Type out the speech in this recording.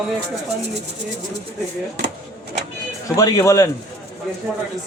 আমি একটা পান নিচ্ছি গ্রুপ থেকে। সুপারি কি বলেন?